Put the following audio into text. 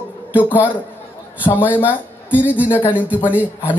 त्यो कर समयमा तिरिदिनका निम्ति पनि हामी।